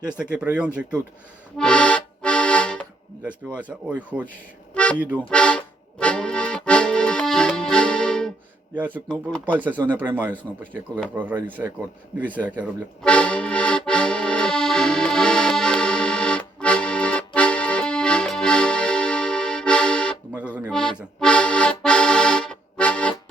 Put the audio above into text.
Є такий прийомчик тут, коли де співається "Ой, хоч піду". Ой, хоч піду. Я цю кнопку пальця цього не приймаю з кнопочки, коли я програю цей акорд. Дивіться, як я роблю. Ой, хоч піду. Думаю, зрозуміло, дивіться.